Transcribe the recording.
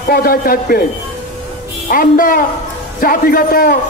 বজায় থাকবে। আমরা জাতিগত।